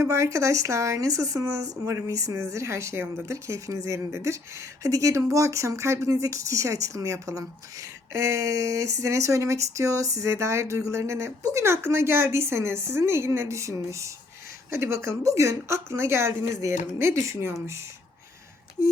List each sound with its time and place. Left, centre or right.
0.0 s speech: right